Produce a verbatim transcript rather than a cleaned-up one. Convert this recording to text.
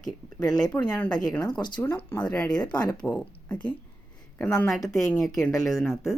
വെള്ളയപ്പമാണ് ഞാൻ ഉണ്ടാക്കിയേക്കണത്. കുറച്ചുകൂടെ മധുരം ആഡ് ചെയ്താൽ പാലപ്പമാവും. ഓക്കെ, കാരണം നന്നായിട്ട് തേങ്ങയൊക്കെ ഉണ്ടല്ലോ ഇതിനകത്ത്.